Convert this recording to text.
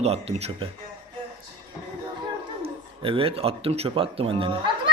Da attım çöpe. Evet, attım çöpe, attım annene.